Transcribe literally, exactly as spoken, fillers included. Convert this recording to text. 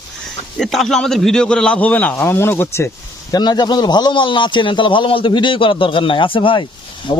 এটা আসলে আমাদের ভিডিও করে লাভ হবে না আমার মনে করছে, কেননা যে আপনাদের ভালো মাল না চেনেন তাহলে ভালো মাল তো ভিডিও করার দরকার নাই। আছে ভাই।